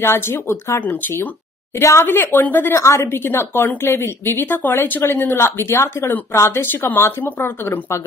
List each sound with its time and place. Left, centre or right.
0.0 s a woman's voice: left
1.8 s a woman's voice: left